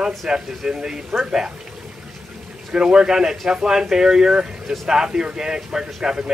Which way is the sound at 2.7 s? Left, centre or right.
Right.